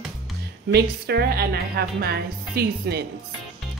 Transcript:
Mixture and I have my seasonings.